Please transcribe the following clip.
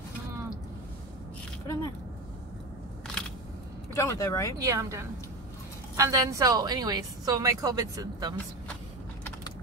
Put it in there. You're done with it, right? Yeah, I'm done. And then, so, anyways, so my COVID symptoms.